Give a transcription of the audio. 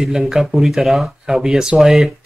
श्रीलंका पूरी तरह। अब ये सिवाय।